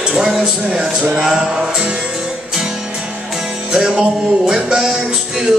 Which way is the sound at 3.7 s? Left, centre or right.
Centre.